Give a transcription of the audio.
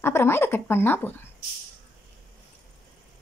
அப்புறமா இதை கட் பண்ணால் போதும்.